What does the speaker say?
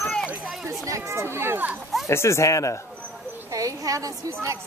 Who's next to you? This is Hannah. Okay, Hannah's who's next?